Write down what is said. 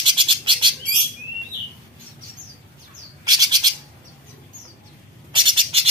(no speech)